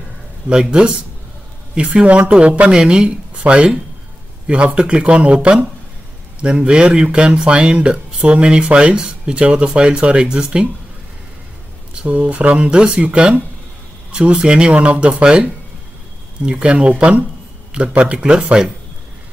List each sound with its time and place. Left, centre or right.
0.5 s speech: centre
12.0 s speech: right